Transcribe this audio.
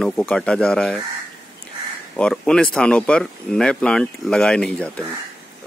को काटा जा रहा है और उन स्थानों पर नए प्लांट लगाए नहीं जाते हैं।